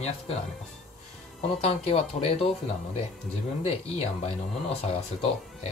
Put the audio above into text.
やすくなります。この関係はトレードオフなので、自分でいい塩梅のものを探すと、